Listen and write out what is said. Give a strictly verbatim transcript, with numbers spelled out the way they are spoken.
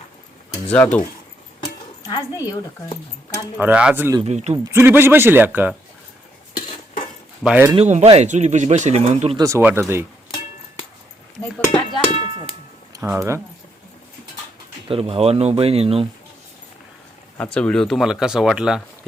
आणि जातो. आज नाही एवढं कळलं काल. अरे आज ल- तू चुलीपाशी बसेली अक्का, बाहेर निघून पाय, चुलीपाशी बसेली म्हणून तुला तसं वाटत आहे. नाही, पण काल जास्तच होतं. हा का? तर भावांनो, बहिणींनो, आजचा व्हिडिओ तुम्हाला कसा वाटला?